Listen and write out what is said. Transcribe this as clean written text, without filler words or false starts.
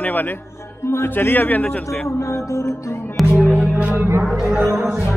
वाले। तो चलिए अभी अंदर चलते हैं।